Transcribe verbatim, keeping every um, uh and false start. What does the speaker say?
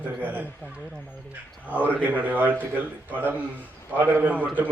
இருக்காரு. அவருக்கு என்னுடைய வாழ்த்துக்கள். படம் பாடல்கள் மட்டும்.